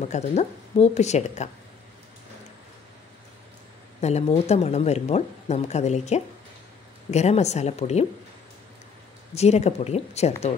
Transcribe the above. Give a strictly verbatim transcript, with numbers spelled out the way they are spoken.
നമുക്കതൊന്ന് മൂപ്പിച്ചെടുക്കാം. നല്ല മൂത്ത മണം വരുമ്പോൾ നമുക്കതിലേക്ക് ഗരം മസാലപ്പൊടിയും ജീരകപ്പൊടിയും ചേർത്ത് കൊടുക്കാം.